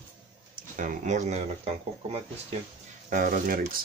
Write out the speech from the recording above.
Можно, наверное, к танковкам отнести. Размер XL.